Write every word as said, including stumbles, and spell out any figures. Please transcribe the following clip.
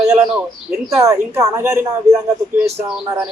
ప్రజలను ఎంత ఇంకా అణగారిన విధంగా తొక్కివేస్తూ ఉన్నారని.